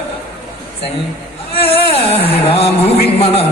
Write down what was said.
പൂവിൻ മണം.